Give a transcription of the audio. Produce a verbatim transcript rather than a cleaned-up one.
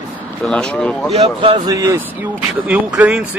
Для нашей группы. И абхазы есть, и, и украинцы.